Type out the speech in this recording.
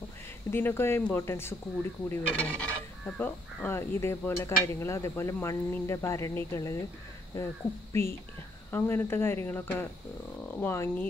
അപ്പോൾ ഇതിനൊക്കെ ഇമ്പോർട്ടൻസ് കൂടി കൂടി വരികയാണ്. അപ്പോൾ ഇതേപോലെ കാര്യങ്ങൾ, അതേപോലെ മണ്ണിന്റെ ഭരണികൾ, കുപ്പി, അങ്ങനത്തെ കാര്യങ്ങളൊക്കെ വാങ്ങി.